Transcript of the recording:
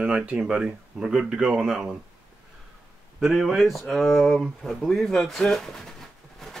19, buddy. We're good to go on that one. But anyways, I believe that's it.